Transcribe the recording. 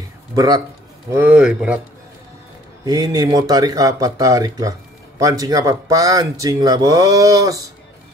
Berat. Woi, berat. Ini mau tarik apa? Tariklah. Pancing apa? Pancinglah, bos.